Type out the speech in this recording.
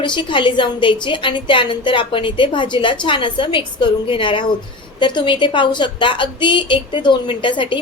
थोडीशी खाली जाऊन द्यायची आणि त्यानंतर आपण इथे भाजीला छान असं मिक्स करून घेणार आहोत. तर तुम्ही इथे पाहू शकता अगदी 1 ते 2 मिनिटांसाठी.